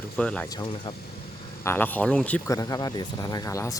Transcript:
ทูบเบอร์หลายช่องนะครับ เราขอลงคลิปก่อนนะครับว่าเดี๋ยวสถานการณ์ล่าสุด